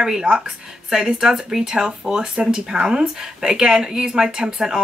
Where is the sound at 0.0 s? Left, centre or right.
Centre.